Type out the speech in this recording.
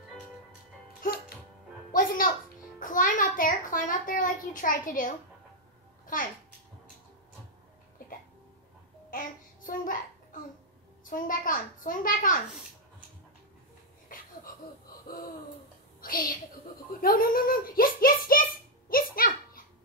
Was it no? Climb up there. Climb up there like you tried to do. Climb. Like that. And swing back on. Swing back on. Swing back on. Okay. No, no, no, no. Yes, yes, yes. Yes, now.